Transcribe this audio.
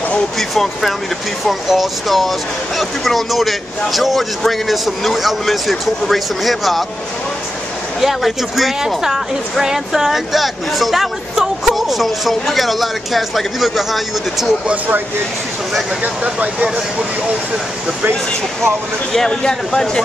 The whole P-Funk family, the P-Funk All-Stars. A lot of people don't know that George is bringing in some new elements to incorporate some hip-hop. Yeah, like his grandson. Exactly. So that was so cool. So we got a lot of cats. Like if you look behind you at the tour bus right there, you see some legs. Like that's right there. That's Boogie Olson, the bassist for Parliament. Yeah, we got a bunch of